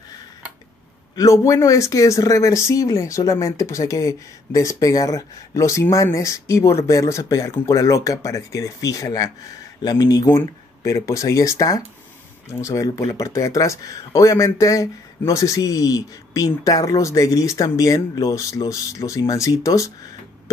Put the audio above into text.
Lo bueno es que es reversible, solamente pues hay que despegar los imanes y volverlos a pegar con cola loca para que quede fija la minigun. Pero pues ahí está. Vamos a verlo por la parte de atrás. Obviamente no sé si pintarlos de gris también los imancitos.